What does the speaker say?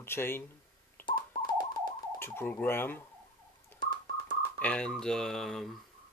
Chain to program, and.